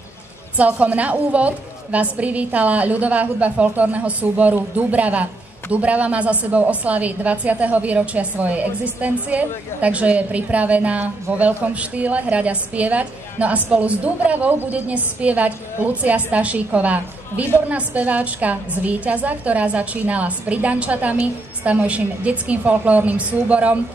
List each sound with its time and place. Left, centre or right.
0.6 s a woman's voice: right